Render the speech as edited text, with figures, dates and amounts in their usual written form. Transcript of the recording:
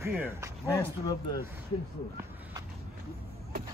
Here, master of the Sphinx.